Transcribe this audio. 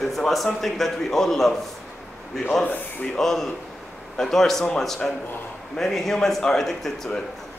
It's about something that we all love, we all adore so much, and many humans are addicted to it.